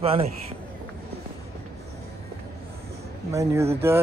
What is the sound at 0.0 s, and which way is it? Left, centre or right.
Speech, right.